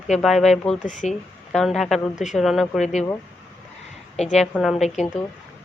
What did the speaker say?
Bye bye বলতেছি, কারণ ঢাকার উদ্দেশ্যে রওনা করে দিব। এই যে এখন আমরা কিন্তু।